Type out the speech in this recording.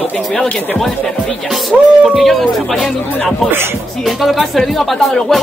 Ten cuidado quien te pones de rodillas, porque yo no chuparía ninguna polla. Si en todo caso le doy una patada a los huevos.